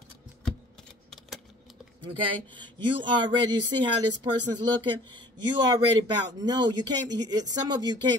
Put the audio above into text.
Okay? You already, you see how this person's looking? You already about, no, you can't, some of you can't.